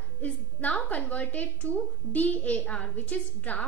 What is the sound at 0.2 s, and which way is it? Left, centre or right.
A woman's voice, left.